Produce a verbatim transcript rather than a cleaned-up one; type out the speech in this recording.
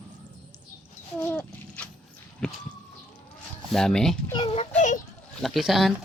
Dami? Yan, laki. Laki saan?